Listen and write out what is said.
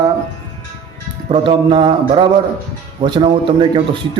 પ્રથમના, બરાબર. વચનામૃત તમને કેમ તો.